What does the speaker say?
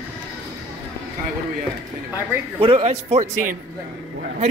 Kai, what are we at? Anyway. What? That's 14. Wow.